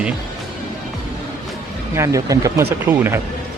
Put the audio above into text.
งานเดียวกันกับเมื่อสักครู่นะครับ